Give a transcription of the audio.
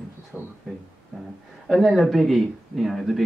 Photography. Yeah. And then the biggie, you know, the big.